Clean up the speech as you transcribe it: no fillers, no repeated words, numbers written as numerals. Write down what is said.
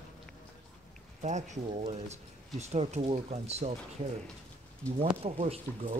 Factual is you start to work on self-carriage. You want the horse to go.